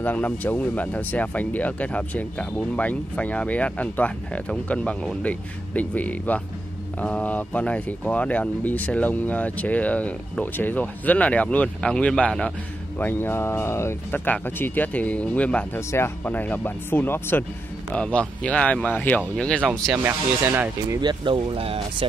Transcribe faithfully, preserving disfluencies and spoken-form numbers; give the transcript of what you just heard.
Răng năm chấu nguyên bản theo xe, phanh đĩa kết hợp trên cả bốn bánh, phanh a bê ét an toàn, hệ thống cân bằng ổn định, định vị. Vâng. À, con này thì có đèn bi xe lông chế độ chế rồi, rất là đẹp luôn. À, nguyên bản đó. Và uh, tất cả các chi tiết thì nguyên bản theo xe. Con này là bản full option. À, vâng, những ai mà hiểu những cái dòng xe mẹc như thế này thì mới biết đâu là xe.